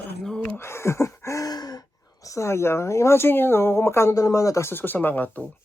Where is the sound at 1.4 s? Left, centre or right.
Left.